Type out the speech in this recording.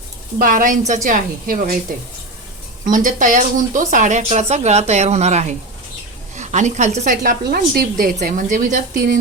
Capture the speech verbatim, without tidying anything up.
बारा इंचाची आहे. हे बघा इथे, म्हणजे तयार होऊन तो साडे अकराचा गळा तयार होणार आहे. आणि खालच्या साईडला आपल्याला डीप द्यायचा आहे, म्हणजे मी त्यात तीन.